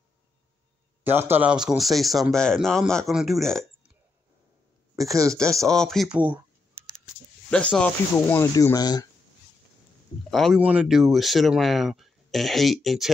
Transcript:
Y'all thought I was going to say something bad. No, I'm not going to do that. Because that's all people want to do, man. All we want to do is sit around and hate and